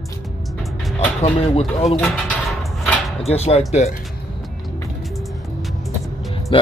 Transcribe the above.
I come in with the other one, and just like that. Now,